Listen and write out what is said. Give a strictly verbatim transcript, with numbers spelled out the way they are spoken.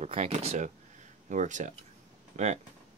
Crank it, so it works out. Alright.